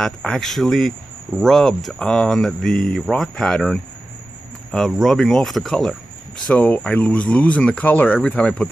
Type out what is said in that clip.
Actually rubbed on the rock pattern, rubbing off the color. So I was losing the color every time I put